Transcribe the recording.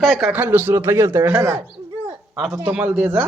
काय काय खाल्लं सुरतला गेलं है ना? आता तुम्हाला दे जा.